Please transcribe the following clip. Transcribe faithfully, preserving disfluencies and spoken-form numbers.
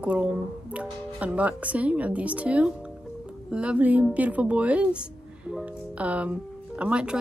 Little unboxing of these two lovely, beautiful boys. Um, I might try.